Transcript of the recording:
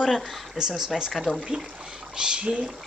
Oră, lăsăm să mai scadă un pic și